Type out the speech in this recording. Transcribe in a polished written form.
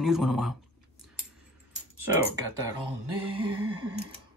Used one in a while. So, got that all in there.